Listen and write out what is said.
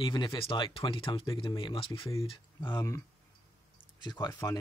Even if it's like 20 times bigger than me, it must be food, which is quite funny.